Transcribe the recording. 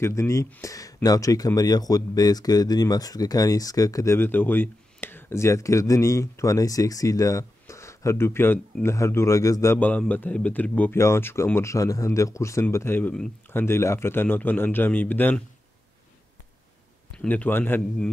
کردنی ناوچەی کەمەر یاخود بەهێزکردنی ماسولکەکانی سکە کە دەبێتە هۆی زیادکردنی توانای سێکسی لە هەردوو پیاو لە هەردوو ڕەگەزدا، بەڵام بە تایبەتر بۆ پیاوان، چونکە ئەم وەرزشانە هەندێک قورسن، بە تایبەت هەندێک لە ئافرەتان ناتوان ئەنجامی بدەن، دەتوان هەر.